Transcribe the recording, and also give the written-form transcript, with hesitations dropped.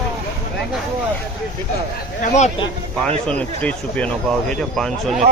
530 રૂપિયાનો ભાવ છે. 500.